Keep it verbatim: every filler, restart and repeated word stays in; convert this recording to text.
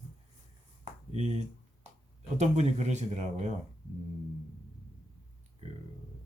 이 어떤 분이 그러시더라고요. 음, 그.